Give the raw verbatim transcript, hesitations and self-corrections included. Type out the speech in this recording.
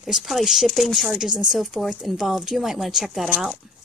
There's probably shipping charges and so forth involved. You might want to check that out.